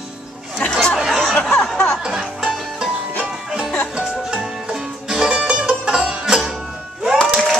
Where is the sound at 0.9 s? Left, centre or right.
Centre.